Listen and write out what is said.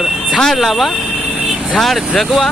झाड लावा, झाड जगवा.